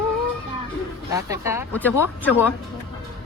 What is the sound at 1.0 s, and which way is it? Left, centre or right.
Speech, centre.